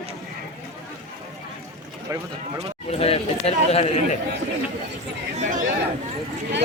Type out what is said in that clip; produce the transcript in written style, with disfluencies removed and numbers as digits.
పడిపోతుంది.